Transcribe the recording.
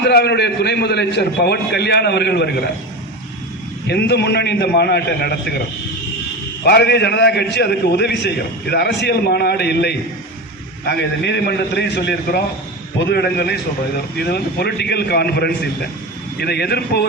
ஆந்திராவினுடைய துணை முதலமைச்சர் பவன் கல்யாண் அவர்கள் வருகிறார். இந்து முன்னணி இந்த மாநாட்டை நடத்துகிறது. பாரதிய ஜனதா கட்சி அதுக்கு உதவி செய்கிறது. இது அரசியல் மாநாடு இல்லை. நாங்கள் இதை நீதிமன்றத்திலையும் சொல்லியிருக்கிறோம், பொது இடங்களையும் சொல்றோம். இது வந்து பொலிட்டிக்கல் கான்ஃபரன்ஸ் இல்லை. இதை எதிர்ப்பவர்.